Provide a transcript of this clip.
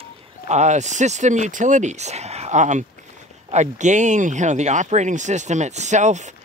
System utilities. Again, you know, the operating system itself.